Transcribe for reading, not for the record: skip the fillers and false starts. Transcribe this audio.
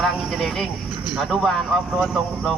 Engineering อนุบาลออฟโรดตรงลง